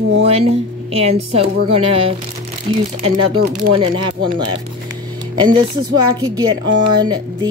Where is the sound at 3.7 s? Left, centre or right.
Centre.